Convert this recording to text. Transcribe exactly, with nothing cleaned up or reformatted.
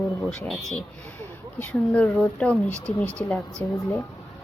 বসে আছে। কি সুন্দর রোদটাও মিষ্টি মিষ্টি লাগছে, বুঝলে।